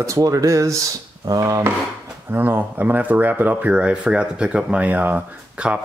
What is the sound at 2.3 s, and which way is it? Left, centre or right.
Speech, right.